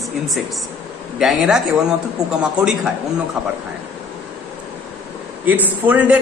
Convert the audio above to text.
Insects. ব্যাঙেরা কেবলমাত্র পোকামাকড়ই খায়, অন্য খাবার খায় না। Its folded